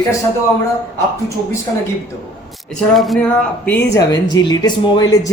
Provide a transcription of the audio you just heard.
এটার সাথেও আমরা আপ টু 24খানা গিফট দেবো। এছাড়াও আপনারা পেয়ে যাবেন যে লেটেস্ট মোবাইলের যে।